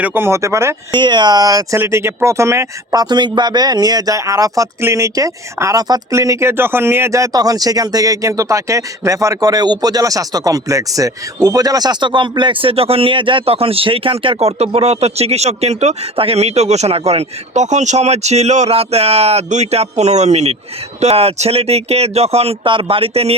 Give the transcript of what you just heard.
এরকম হতে পারে। ছেলেটিকে প্রথমে প্রাথমিকভাবে নিয়ে যায় আরাফাত ক্লিনিকে। আরাফাত ক্লিনিকে যখন নিয়ে যায় তখন সেখান থেকে কিন্তু তাকে রেফার করে উপজেলা স্বাস্থ্য কমপ্লেক্সে। উপজেলা স্বাস্থ্য কমপ্লেক্সে যখন নিয়ে যায় তখন সেইখানকার কর্তব্যরত চিকিৎসক কিন্তু তাকে মৃত ঘোষণা করেন। তখন সময় ছিল রাত 2টা 15 মিনিট। তো ছেলেটিকে যখন তার বাড়িতে নিয়ে